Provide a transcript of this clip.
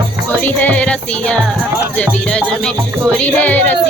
होरी है रसिया, आज बिरज में होरी है रसिया।